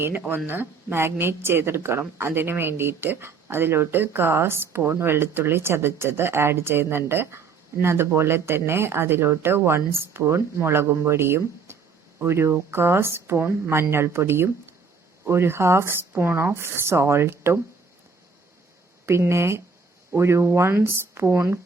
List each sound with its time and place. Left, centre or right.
0.3 s a woman's voice: right
19.0 s a woman's voice: right